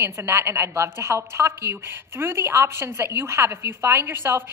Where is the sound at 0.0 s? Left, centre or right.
Right.